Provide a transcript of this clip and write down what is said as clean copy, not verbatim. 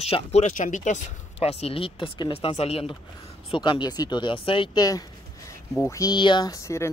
Puras chambitas facilitas que me están saliendo. Su cambiecito de aceite, bujías, miren.